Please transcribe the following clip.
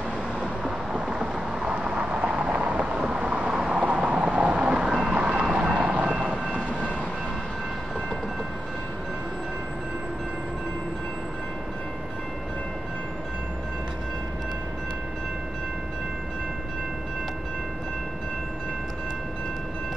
(no speech)